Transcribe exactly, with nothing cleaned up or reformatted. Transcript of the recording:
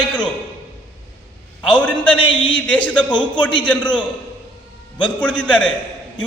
ನಾಯಕರು. ಅವರಿಂದನೇ ಈ ದೇಶದ ಬಹುಕೋಟಿ ಜನರು ಬದುಕುಳಿದಿದ್ದಾರೆ.